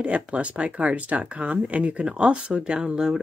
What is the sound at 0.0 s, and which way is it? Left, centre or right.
Speech, right.